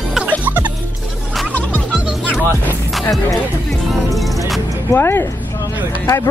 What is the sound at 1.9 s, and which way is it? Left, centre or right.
Music, centre.